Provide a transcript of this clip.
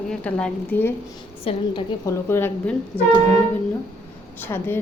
একটা লাইক দিয়ে চ্যানেলটাকে ফলো করে রাখবেন, যাতে ভিন্ন ভিন্ন স্বাদের।